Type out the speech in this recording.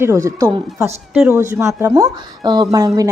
First రోజు మాత్రము మనం.